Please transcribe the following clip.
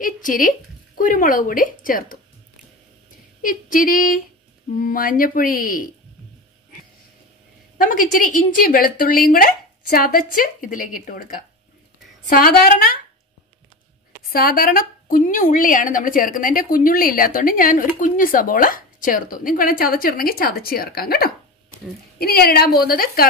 ഇച്ചിരി കുരുമുളക് പൊടി ചേർത്തു. ഇച്ചിരി മഞ്ഞപ്പൊടി. നമുക്ക് ഇച്ചിരി ഇഞ്ചി വെളുത്തുള്ളിയും കൂടെ ചതച്ച് ഇതിലേക്ക് ഇട്ട് കൊടുക്കാം. സാധാരണ കുഞ്ഞു ഉള്ളിയാണ് നമ്മൾ ചേർക്കുന്നത്. എന്റെ കുഞ്ഞുള്ളി ഇല്ലാത്തതുകൊണ്ട് ഞാൻ ഒരു കുഞ്ഞു സബോള ചേർത്തു. നിങ്ങൾക്ക് വേണമെങ്കിൽ ചതച്ചിടണമെങ്കിൽ ചതച്ച് ചേർക്കാം കേട്ടോ. ഇനി ഞാൻ ഇടാൻ പോകുന്നത്